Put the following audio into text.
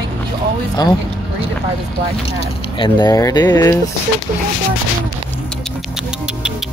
You always get greeted by this black cat. And there it is.